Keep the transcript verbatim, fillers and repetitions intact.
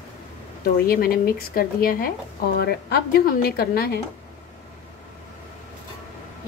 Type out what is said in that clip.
तो ये मैंने मिक्स कर दिया है। और अब जो हमने करना है,